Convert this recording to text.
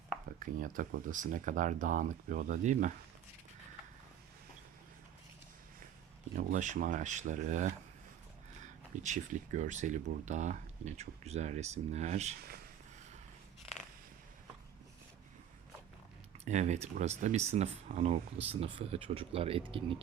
Bakın yatak odası ne kadar dağınık bir oda, değil mi? Yine ulaşım araçları. Bir çiftlik görseli burada. Yine çok güzel resimler. Evet, burası da bir sınıf. Anaokulu sınıfı. Çocuklar etkinlik.